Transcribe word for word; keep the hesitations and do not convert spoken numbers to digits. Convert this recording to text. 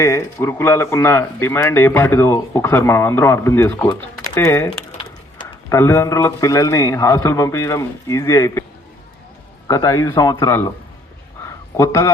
గురుకులాలకున్న demand ఏ పాటిదో ఒకసారి మనం అందరం అర్థం చేసుకోవచ్చు. అంటే తల్లిదండ్రులకు పిల్లల్ని హాస్టల్ పంపించడం ఈజీ అయిపోయింది గత ఐదు సంవత్సరాల్లో. కొత్తగా.